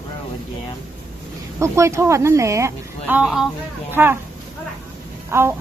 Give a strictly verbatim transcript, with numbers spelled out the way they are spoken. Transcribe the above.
Roll and yam. ก็กล้วยทอดนั่นแหละ เอาเอาค่ะ เอา